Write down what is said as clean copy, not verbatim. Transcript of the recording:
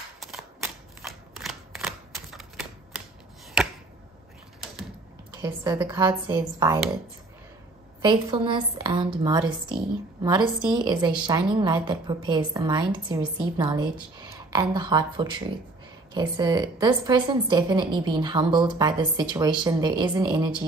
Okay, so the card says violet. Faithfulness and modesty. Modesty is a shining light that prepares the mind to receive knowledge and the heart for truth. Okay, so this person's definitely been humbled by this situation. There is an energy.